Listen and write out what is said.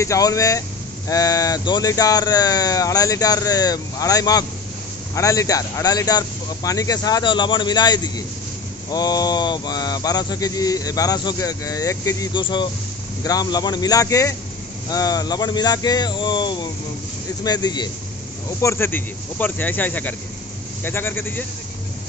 चावल में 2 litre, 2.5 litre, 2.5 मग, 2.5 litre, 2.5 litre पानी के साथ और लवण मिला दीजिए। और 1200 केजी, 1200, 1 केजी 200 ग्राम लवण मिला के वो इसमें दीजिए, ऊपर से दीजिए, ऊपर से ऐसा ऐसा करके, कैसा करके दीजिए।